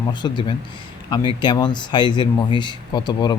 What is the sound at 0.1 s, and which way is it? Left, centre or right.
Speech, centre.